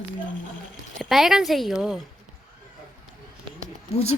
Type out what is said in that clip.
빨간색이요. 뭐지?